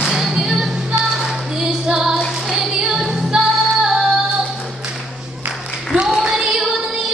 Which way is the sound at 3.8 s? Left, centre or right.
Centre.